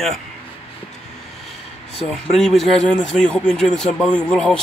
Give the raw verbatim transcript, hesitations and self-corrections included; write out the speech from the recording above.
Yeah. So, but anyways, guys, in this video, hope you enjoyed this unboxing of Little House.